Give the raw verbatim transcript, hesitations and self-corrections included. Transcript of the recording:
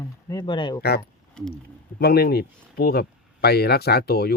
เลยบ่ได้โอกาส อืม บางหนึงนี่ปู่กับไปรักษาตัวอยู่